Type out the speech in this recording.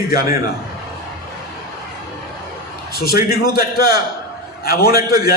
জানে না। সোসাইটিগুলো তো এমন একটা।